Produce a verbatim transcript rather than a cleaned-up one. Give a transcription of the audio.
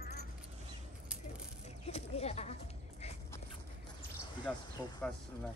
Biraz koklasınlar.